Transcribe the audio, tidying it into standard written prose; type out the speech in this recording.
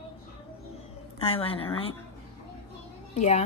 Eyeliner, right? Yeah.